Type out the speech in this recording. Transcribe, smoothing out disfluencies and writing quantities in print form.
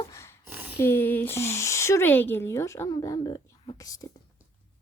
Şuraya geliyor ama ben böyle yapmak istedim.